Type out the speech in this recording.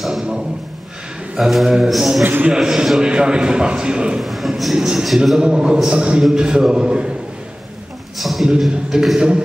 Non? On va dire à 6h15, il faut partir. Si nous avons encore 5 minutes, 5 minutes de questions.